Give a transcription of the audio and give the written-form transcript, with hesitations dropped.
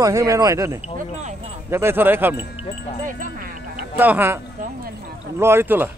น้อยให้แม่น้อยเด้อนี่ เล็กน้อยค่ะ อยากได้เท่าไหร่ครับนี่ ได้ 25 ค่ะ 25 25,000 รออยู่ตัวละ